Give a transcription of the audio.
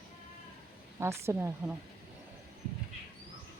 আসছে না এখনো।